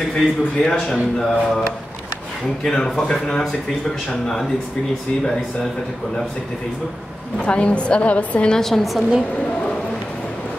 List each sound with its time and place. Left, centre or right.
0.1 s speech: centre
2.6 s speech: centre
4.1 s speech: centre
7.4 s a woman's voice: left
8.5 s speech: centre